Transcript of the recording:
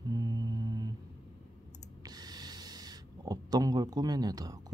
없던 걸 꾸며내다.